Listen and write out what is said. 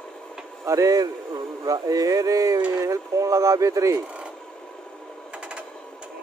अरे, ए रे, ए फोन लगाबे त रे।